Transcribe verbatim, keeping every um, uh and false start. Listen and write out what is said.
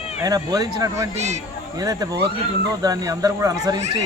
ఆయన బోధించినటువంటి ఏదైతే భగవద్గీత ఉందో దాన్ని అందరూ కూడా అనుసరించి.